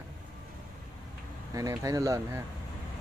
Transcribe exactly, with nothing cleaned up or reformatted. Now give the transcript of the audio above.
Anh em thấy nó lên ha.